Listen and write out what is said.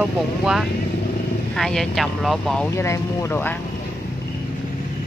Đói bụng quá, hai vợ chồng lội bộ vô đây mua đồ ăn.